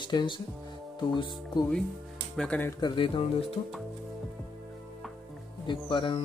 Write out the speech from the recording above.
Resistance, तो उसको भी मैं कनेक्ट कर देता हूँ दोस्तों। देख पा रहे।